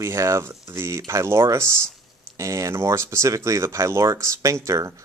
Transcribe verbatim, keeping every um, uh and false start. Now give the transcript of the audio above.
We have the pylorus, and more specifically the pyloric sphincter.